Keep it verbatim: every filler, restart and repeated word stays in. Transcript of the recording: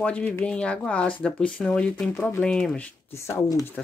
Pode viver em água ácida, pois senão ele tem problemas de saúde, tá?